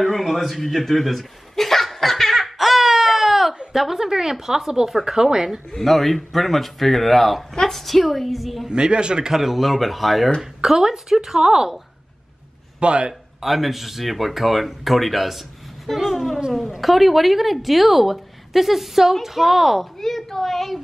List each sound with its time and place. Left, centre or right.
0.0 s chuckle: centre
3.7 s speech: centre
5.8 s a woman's voice: centre
8.6 s speech: right
9.3 s a woman's voice: centre
10.8 s speech: centre
12.8 s speech: right
13.4 s a woman's voice: centre
20.0 s a child's voice: centre